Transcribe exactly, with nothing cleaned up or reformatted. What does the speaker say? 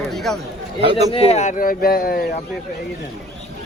এই জন্য আর ওই বে- আপনি এই দেন।